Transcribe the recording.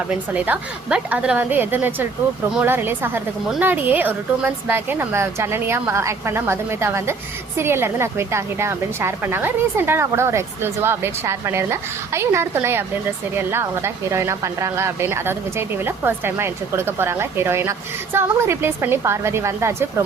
அப்படின்னு சொல்லி தான். பட் அதில் வந்து எதிர்நீச்சல் 2 ப்ரொமோலாம் ரிலீஸ் ஆகிறதுக்கு முன்னாடியே ஒரு 2 மந்த்ஸ் பேக்கே நம்ம ஜனனியா ஆக்ட் பண்ண மதுமிதா வந்து சீரியல்ல இருந்து நான் குவிட் ஆகிட்டேன் அப்படின்னு ஷேர் பண்ணாங்க. ரீசெண்டாக நான் கூட ஒரு எக்ஸ்க்ளூசிவாக அப்டேட் ஷேர் பண்ணியிருந்தேன். ஐயனார் துணை அப்படின்ற சீரியலில் அவங்க தான் ஹீரோயினாக பண்ணுறாங்க அப்படின்னு. அதாவது விஜய் டிவியில் ஃபர்ஸ்ட் டைமாக என்ட்ரி கொடுக்க போகிறாங்க ஹீரோயினா. ஸோ அவங்கள ரீப்ளேஸ் பண்ணி பார்வதி வந்தாச்சு.